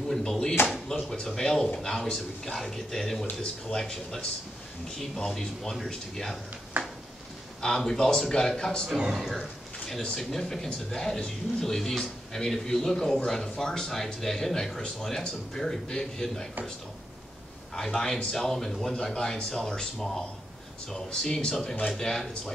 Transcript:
Wouldn't believe it. Look what's available. Now we said we've got to get that in with this collection. Let's keep all these wonders together. We've also got a cut stone here, and the significance of that is usually these, I mean, if you look over on the far side to that hiddenite crystal, and that's a very big hiddenite crystal. I buy and sell them, and the ones I buy and sell are small. So seeing something like that, it's like,